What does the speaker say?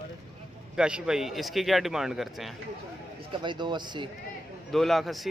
काशी भाई, इसकी क्या डिमांड करते हैं? इसका भाई 280। 2,80।